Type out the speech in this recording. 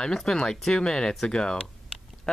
It's been like 2 minutes ago.